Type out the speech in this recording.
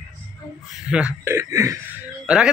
रख।